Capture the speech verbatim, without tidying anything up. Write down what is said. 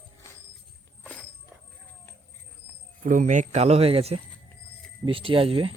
পুরো মেঘ কালো হয়ে গেছে, বৃষ্টি আসবে।